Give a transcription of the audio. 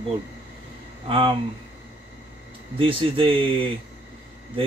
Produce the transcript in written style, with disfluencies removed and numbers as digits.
Bulb. This is the